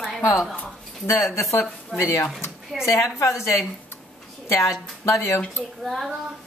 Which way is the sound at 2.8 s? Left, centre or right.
Left.